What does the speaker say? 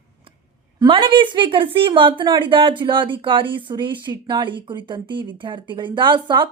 ಮನವಿ ಸ್ವೀಕರಿಸಿ ಮಾತನಾಡಿದ ಜಿಲ್ಲಾಧಿಕಾರಿ ಸುರೇಶ್ ಇಟ್ನಾಳ್, ಈ ಕುರಿತಂತೆ ವಿದ್ಯಾರ್ಥಿಗಳಿಂದ.